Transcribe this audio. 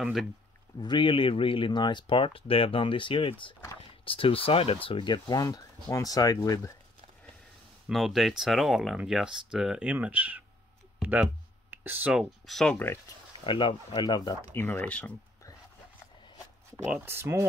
And the really, really nice part they have done this year, it's two-sided, so we get one side with no dates at all and just the image. That is so, so great. I love that innovation. What's more?